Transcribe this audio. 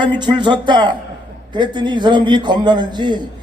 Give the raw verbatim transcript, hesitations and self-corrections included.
줄 섰다. 그랬더니 이 사람들이 겁나는지.